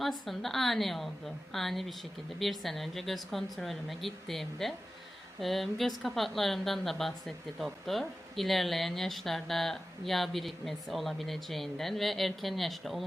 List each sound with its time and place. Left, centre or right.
0.0 s a woman's voice: centre